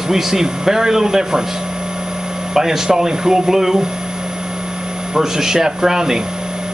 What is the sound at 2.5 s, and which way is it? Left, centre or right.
Speech, centre.